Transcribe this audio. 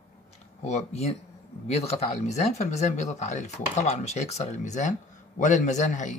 هو بيضغط على الميزان، فالميزان بيضغط عليه لفوق. طبعا مش هيكسر الميزان ولا الميزان.